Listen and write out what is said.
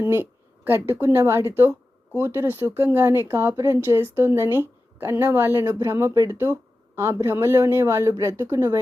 కట్టుకున్న వాడితో కూతురు సుఖంగానే కాపురం చేస్తోందని కన్నవాళ్లను భ్రమ పెడుతూ ఆ భ్రమలోనే వాళ్ళు బ్రతుకును.